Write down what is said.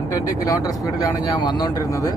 120 kilometre സ്പീഡിലാണ് ഞാൻ വന്നുകൊണ്ടിരുന്നത്.